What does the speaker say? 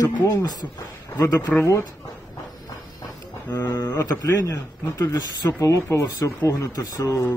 Полностью водопровод, отопление, ну то есть все полопало, все погнуто, все.